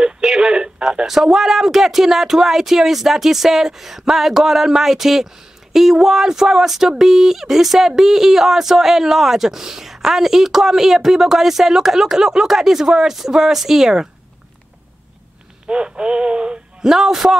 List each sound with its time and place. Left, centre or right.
0.0 s radio: centre
1.1 s speech: centre
15.6 s speech: right
16.9 s speech: centre